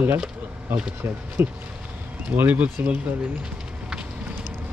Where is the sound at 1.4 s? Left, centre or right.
Right.